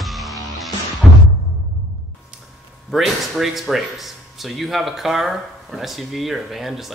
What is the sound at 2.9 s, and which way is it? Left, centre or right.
Speech, centre.